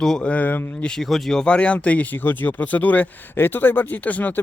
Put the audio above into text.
Jeśli chodzi o warianty, jeśli chodzi o procedury. Tutaj bardziej też na tym.